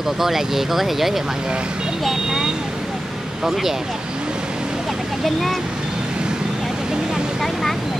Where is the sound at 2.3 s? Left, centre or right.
Centre.